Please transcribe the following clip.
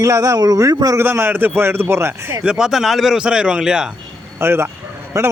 அதான் ஒரு விழிப்புணர்வுக்கு தான் நான் எடுத்து போடுறேன். இதை பார்த்தா 4 பேர் உஷாராயிருவாங்க இல்லையா? அதுதான் மேடம்.